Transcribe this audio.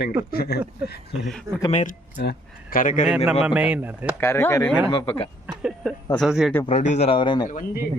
ಬೊಕ ಮೇರ್? ಕಾರ್ಯಕಾರಿ ಮೇರ್ ನಮ್ಮ ಮೇನ್ ಅದು. ಕಾರ್ಯಕಾರಿ ನಿರ್ಮಾಪಕ, ಅಸೋಸಿಯೇಟಿವ್ ಪ್ರೊಡ್ಯೂಸರ್ ಅವರೇನೆ.